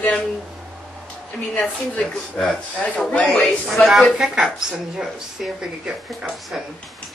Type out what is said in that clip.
Them, I mean, that seems like That's, a real waste, but What about with, pickups and just see if we could get pickups and.